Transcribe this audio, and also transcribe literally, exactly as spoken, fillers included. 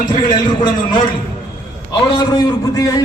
ಮಂತ್ರಿಗಳೆಲ್ಲರೂ ಕೂಡ ನೋಡ್ಲಿ, ಅವರಾದ್ರೂ ಇವ್ರ ಬುದ್ಧಿ.